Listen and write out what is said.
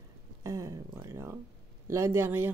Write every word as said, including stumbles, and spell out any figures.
Euh, voilà. Là derrière.